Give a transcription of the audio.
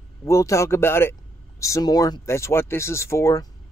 We'll talk about it some more. That's what this is for.